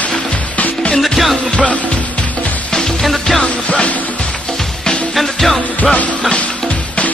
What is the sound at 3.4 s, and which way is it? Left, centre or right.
Music, left.